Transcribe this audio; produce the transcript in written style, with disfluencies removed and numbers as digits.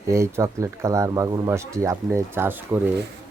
এই chocolate colour মাগুর মাছটি আপনি চাষ করে।